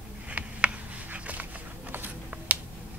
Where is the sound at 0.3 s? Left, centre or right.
Right.